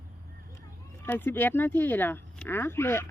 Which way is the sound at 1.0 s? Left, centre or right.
Centre.